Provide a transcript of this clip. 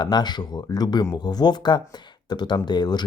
Нашого любимого вовка, тобто там, де лежить.